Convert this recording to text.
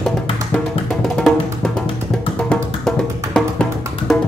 (no speech)